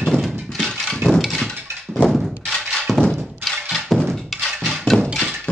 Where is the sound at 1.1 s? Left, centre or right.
Centre.